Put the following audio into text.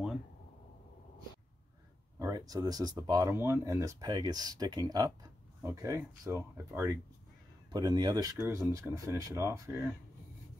One. All right, so this is the bottom one, and this peg is sticking up. Okay, so I've already put in the other screws. I'm just going to finish it off here.